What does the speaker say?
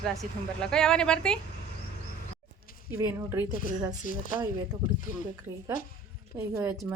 ರಾಶಿ ತುಂಬರ್ಲಕ್ಕ ಯಾವನೇ ಬರ್ತಿ. ಇವೇ ನೋಡ್ರಿ ತೊಗರಿ ರಾಶಿ ಇವತ್ತ. ಇವೇ ತೊಗರಿ ತುಂಬೇಕ್ರಿ ಈಗ. ಈಗ ಯಜಮಾನ್.